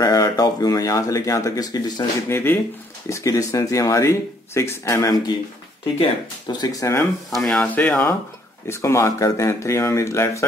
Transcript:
Top view में, यहाँ से लेके यहाँ तक इसकी डिस्टेंस कितनी थी, इसकी डिस्टेंस थी हमारी 6 mm की, ठीक है। तो 6 mm हम यहाँ से यहाँ इसको मार्क करते हैं, 3 mm लेफ्ट।